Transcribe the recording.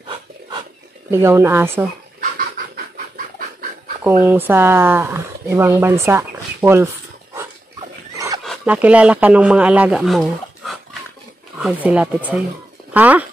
Ligaw na aso. Kung sa ibang bansa, wolf. Nakilala ka ng mga alaga mo, magsilapit sa'yo. Ha?